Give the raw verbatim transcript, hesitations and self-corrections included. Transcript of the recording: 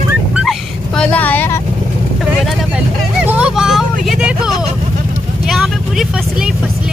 मजा आया, बोला था पहले। ओ वाह, ये देखो यहाँ पे पूरी फसलें ही फसलें।